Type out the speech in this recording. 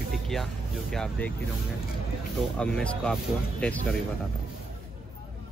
टिक्किया, जो कि आप देख ही रहे होंगे। तो अब मैं इसको आपको टेस्ट करके बताता हूँ।